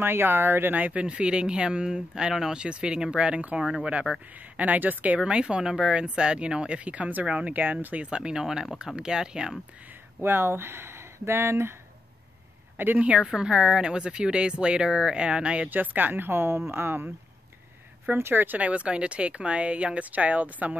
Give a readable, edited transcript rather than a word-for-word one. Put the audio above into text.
My yard, and I've been feeding him, I don't know, she was feeding him bread and corn or whatever. And I just gave her my phone number and said, you know, if he comes around again, please let me know and I will come get him. Well, then I didn't hear from her, and it was a few days later, and I had just gotten home from church, and I was going to take my youngest child somewhere.